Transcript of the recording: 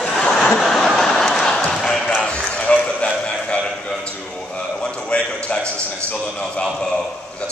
And I hope that that mad cow didn't go to, I went to Waco, Texas, and I still don't know if Alpo, because that's